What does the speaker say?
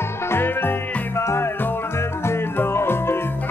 Can't believe I Ole Miss belongs to you.